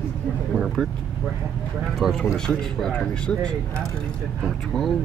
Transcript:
Winner picked. 526, 526. Number 12.